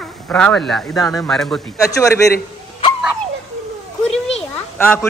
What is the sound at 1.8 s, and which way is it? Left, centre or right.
Speech, centre.